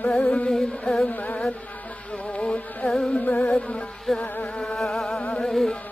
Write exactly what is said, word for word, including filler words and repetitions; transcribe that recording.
الأمل والأمل ساعدني.